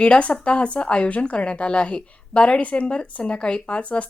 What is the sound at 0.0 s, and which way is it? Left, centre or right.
Speech, left.